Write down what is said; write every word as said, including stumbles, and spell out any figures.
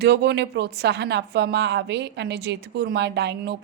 ઉદ્યોગોને પ્રોત્સાહન આપવામાં આવે અને જેતપુરમાં ડાઇંગનો.